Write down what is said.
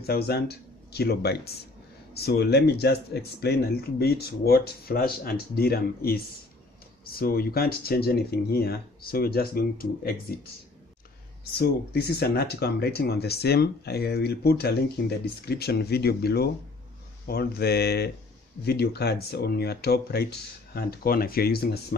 Kilobytes. So let me just explain a little bit what flash and DRAM is. So you can't change anything here, so we're just going to exit. So this is an article I'm writing on the same. I will put a link in the description video below, all the video cards on your top right hand corner if you're using a